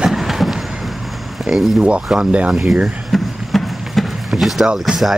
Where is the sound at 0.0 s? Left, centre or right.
Centre.